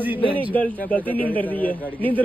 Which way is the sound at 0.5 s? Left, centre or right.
Centre.